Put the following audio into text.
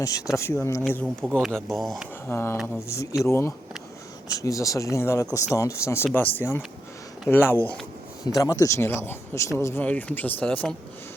Szczęście trafiłem na niezłą pogodę, bo w Irun, czyli w zasadzie niedaleko stąd, w San Sebastian, lało. Dramatycznie lało. Zresztą rozmawialiśmy przez telefon.